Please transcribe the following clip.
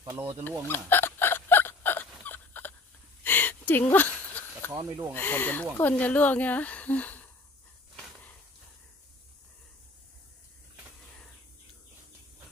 ปลาโลจะล่วงอ่ะ จริงวะ กระท้อนไม่ร่วงคนจะร่วง คนจะร่วงใช่ไหม